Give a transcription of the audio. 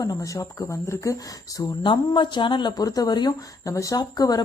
நம்ம ஷாப்க்கு வந்திருக்கு. ஸோ நம்ம சேனலில் பொறுத்த வரையும் நம்ம ஷாப்க்கு வர